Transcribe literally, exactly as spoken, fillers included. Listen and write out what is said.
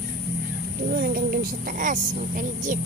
Doon hanggang doon sa taas, mga kalegit.